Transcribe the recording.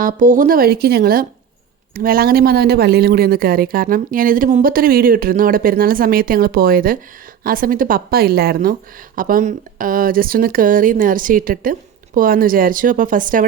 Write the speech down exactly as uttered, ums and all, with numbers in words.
പോകുന്ന വഴിക്ക് ഞങ്ങൾ വേളാങ്കണ്ണി മാതാവിന്റെ പള്ളിയിലും കൂടി ഒന്ന് കയറി. കാരണം ഞാൻ ഇതിന് മുമ്പത്തെ ഒരു വീഡിയോ ഇട്ടിരുന്നു, അവിടെ പെരുന്നാൾ സമയത്ത് ഞങ്ങൾ പോയത്. ആ സമയത്ത് പപ്പ ഇല്ലായിരുന്നു. അപ്പം ജസ്റ്റ് ഒന്ന് കയറി നേർച്ചയിട്ടിട്ട് പോകാമെന്ന് വിചാരിച്ചു. അപ്പോൾ ഫസ്റ്റ് അവിടെ.